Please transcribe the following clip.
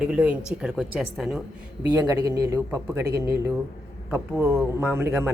అడుగులో నుంచి ఇక్కడికి వచ్చేస్తాను. బియ్యం కడిగిన నీళ్ళు, పప్పు కడిగిన నీళ్ళు, పప్పు మామూలుగా.